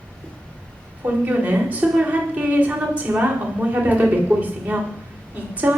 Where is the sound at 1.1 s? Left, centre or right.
Right.